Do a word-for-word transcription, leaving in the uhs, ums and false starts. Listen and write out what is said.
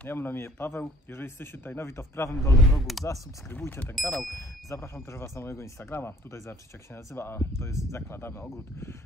Ja mam na imię Paweł. Jeżeli jesteście tutaj nowi, to w prawym dolnym rogu zasubskrybujcie ten kanał. Zapraszam też Was na mojego Instagrama. Tutaj zobaczycie, jak się nazywa, a to jest Zakładamy Ogród.